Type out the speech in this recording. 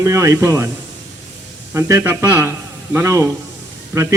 అయిపోవాలి, అంతే తప్ప మనం ప్రతి.